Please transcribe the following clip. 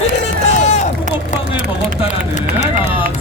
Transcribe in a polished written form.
붕어빵을 먹었다라는.